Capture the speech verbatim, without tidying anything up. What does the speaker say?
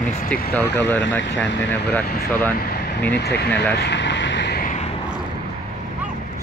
Mistik dalgalarına kendini bırakmış olan mini tekneler.